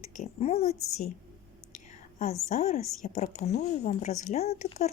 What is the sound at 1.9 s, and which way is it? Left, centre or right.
Whispering, left.